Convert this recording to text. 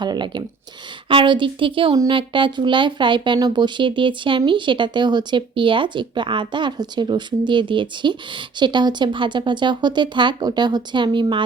ভালো লাগে। আর ওদিক থেকে অন্য একটা চুলায় ফ্রাই প্যানও বসিয়ে দিয়েছি আমি, সেটাতেও হচ্ছে পেঁয়াজ, একটু আদা আর হচ্ছে রসুন দিয়ে দিয়েছি। সেটা হচ্ছে ভাজা ভাজা হতে থাক, ওটা হচ্ছে আমি মাছ।